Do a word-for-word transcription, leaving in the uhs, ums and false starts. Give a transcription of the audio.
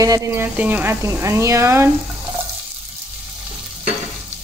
Lagay na din natin yung ating onion.